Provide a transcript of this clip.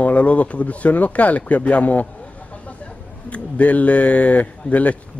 La loro produzione locale. Qui abbiamo delle